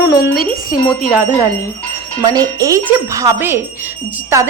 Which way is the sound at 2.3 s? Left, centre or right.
Centre.